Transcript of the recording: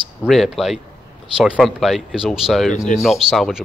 rear plate, sorry, front plate is also not salvageable.